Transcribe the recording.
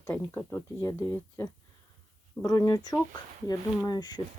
Тенька тут є, дивіться. Брунючок, я думаю, що.